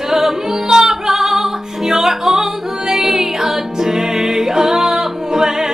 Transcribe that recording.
Tomorrow, you're only a day away.